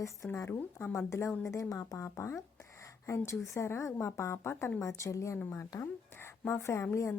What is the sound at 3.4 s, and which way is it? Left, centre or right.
A woman's voice, left.